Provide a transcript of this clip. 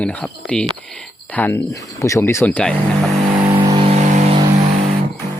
นะครับ ที่ ท่านผู้ชมที่สนใจนะครับ